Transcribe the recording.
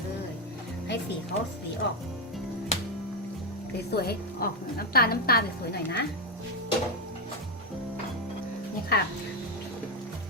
เลยให้สีเขาสีออก สวยๆออกน้ำตาลน้ำตาลสวยๆหน่อยนะ นี่ค่ะ